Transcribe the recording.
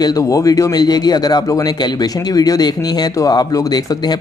तो वो वीडियो मिल जाएगी। अगर आप लोगों ने कैलिब्रेशन की वीडियो देखनी है तो आप लोग देख सकते हैं।